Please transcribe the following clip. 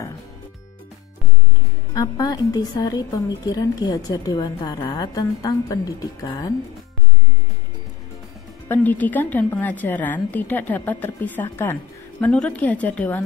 Apa intisari pemikiran Ki Hajar Dewantara tentang pendidikan? Pendidikan dan pengajaran tidak dapat terpisahkan. Menurut Ki Hajar Dewantara,